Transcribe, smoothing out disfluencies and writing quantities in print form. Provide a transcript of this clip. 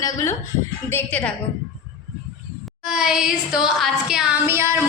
গুলো দেখতে থাকো। গাইস, তো আজকে আমি আর